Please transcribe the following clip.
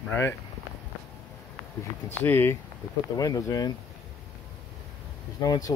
Right? As you can see, they put the windows in. There's no insulation.